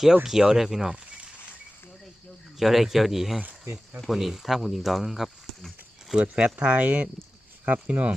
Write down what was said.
เขียวๆ เลยพี่น้อง เขียวได้เขียวดีแฮง พุ่นอีก ทางพุ่นอีกดอกหนึ่งครับ เปิดแฟลชถ่ายครับพี่น้อง